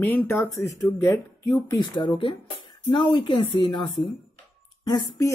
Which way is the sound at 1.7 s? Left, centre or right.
Left.